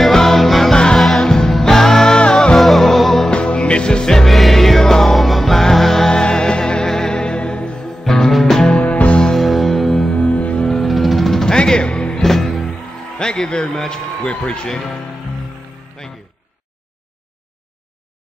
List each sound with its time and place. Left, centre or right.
0.1 s music: centre
2.5 s music: centre
3.3 s music: left
4.0 s music: centre
4.3 s music: centre
5.1 s music: centre
6.0 s music: left
8.0 s music: centre
10.1 s music: left
10.8 s music: centre
11.4 s music: left
12.2 s music: centre
13.2 s a sound: left
14.3 s speech: left